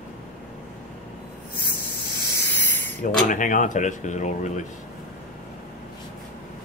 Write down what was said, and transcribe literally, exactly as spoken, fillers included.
You'll want to hang on to this because it'll release.